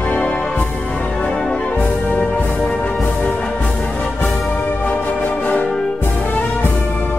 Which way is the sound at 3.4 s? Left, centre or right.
Left.